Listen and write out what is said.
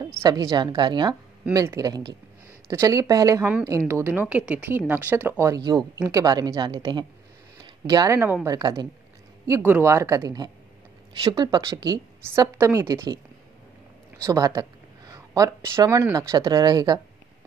सभी जानकारियाँ मिलती रहेंगी। तो चलिए पहले हम इन दो दिनों के तिथि, नक्षत्र और योग इनके बारे में जान लेते हैं। 11 नवंबर का दिन, ये गुरुवार का दिन है। शुक्ल पक्ष की सप्तमी तिथि सुबह तक और श्रवण नक्षत्र रहेगा।